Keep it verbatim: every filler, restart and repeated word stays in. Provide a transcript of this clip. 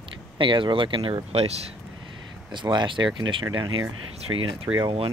Hey guys, we're looking to replace this last air conditioner down here. It's for unit three oh one.